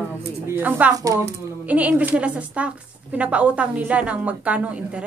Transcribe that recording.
Ang bangko, ini-invest nila sa stocks. Pinapautang nila ng magkano interest.